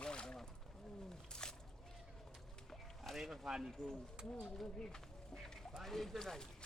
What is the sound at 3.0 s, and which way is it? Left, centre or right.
Speech, centre.